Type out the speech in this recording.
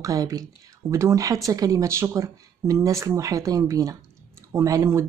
مقابل وبدون حتى كلمة شكر من الناس المحيطين بينا. ومع المدة.